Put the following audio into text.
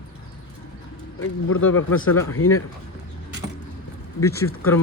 Burada bak mesela yine bir çift kırmızı.